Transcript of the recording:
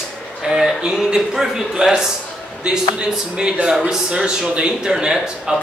In the previous class, the students made a research on the internet.